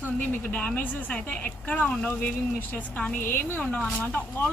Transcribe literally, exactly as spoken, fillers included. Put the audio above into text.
ఉంది. మీకు డ్యామేజెస్ అయితే ఎక్కడ ఉండవు, వీవింగ్ మిస్టేక్స్ కానీ ఏమీ ఉండవు అనమాట. ఆల్.